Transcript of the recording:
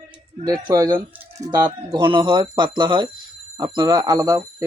Blade প্রয়োজন, দাঁত ঘন হয় পাতলা হয়, আপনারা আলাদা।